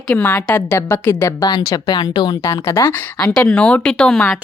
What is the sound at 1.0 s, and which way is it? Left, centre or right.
Speech, left.